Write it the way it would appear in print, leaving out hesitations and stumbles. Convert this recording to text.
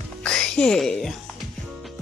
Okay.